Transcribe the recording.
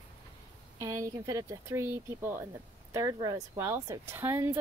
And you can fit up to 3 people in the third row as well, so tons